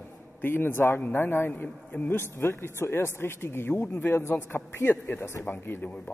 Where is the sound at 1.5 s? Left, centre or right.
Left.